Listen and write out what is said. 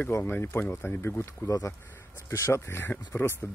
Главное, я не понял, вот они бегут куда-то, спешат или просто.